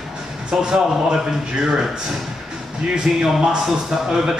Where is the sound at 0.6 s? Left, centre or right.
Centre.